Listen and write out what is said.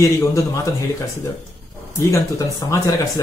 ಒಂದೊಂದು ಮಾತನ್ನು ಹೇಳಿ ಕಳಿಸಿದಳು. ಈಗಂತೂ ತನ್ನ ಸಮಾಚಾರ ಕಳಿಸಿದ.